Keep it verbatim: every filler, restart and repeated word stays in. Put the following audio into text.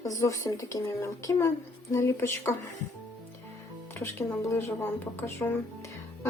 Зовсім такими мілкими наліпочками. Трошки наближу вам покажу.